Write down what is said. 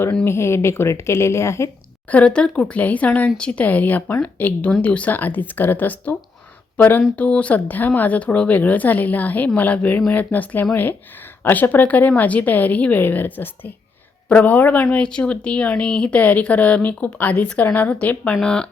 करून मी हे डेकोरेट केलेले आहेत. खरं तर कुठल्याही सणांची तयारी आपण 1-2 दिवसाआधीच करत असतो, परंतु सध्या माझं थोडं वेगळं झालेलं आहे. मला वेळ मिळत नसल्यामुळे अशा प्रकारे माझी तयारी ही वेळेवरच असते. प्रभावळ बनवायची होती आणि ही तयारी खरं मी खूप आधीच करणार होते, पण.